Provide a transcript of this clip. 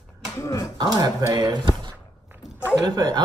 I'm gonna have to pass.